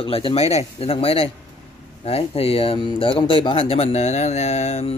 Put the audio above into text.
Là trên máy đây, trên thân máy đây. Đấy thì đỡ công ty bảo hành cho mình.